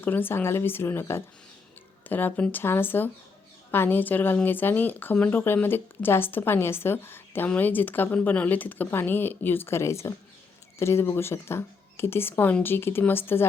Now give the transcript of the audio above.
करून सांगायला विसरू नका. तर आपण छान असं पाणी याच्यावर घालून घ्यायचं आणि खमण ढोकळ्यामध्ये जास्त पाणी असतं, त्यामुळे जितकं आपण बनवले तितकं पाणी यूज करायचं. तर इथे बघू शकता किती स्पॉन्जी, किती मस्त.